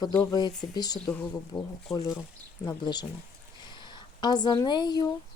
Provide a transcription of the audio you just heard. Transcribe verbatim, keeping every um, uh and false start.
Подобається більше до голубого кольору наближене. А за нею.